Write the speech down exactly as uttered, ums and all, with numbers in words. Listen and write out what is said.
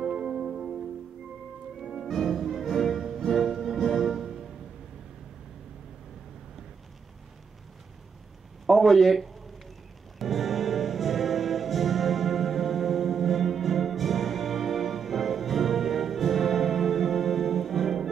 Envoyé.